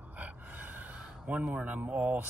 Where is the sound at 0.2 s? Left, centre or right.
Right.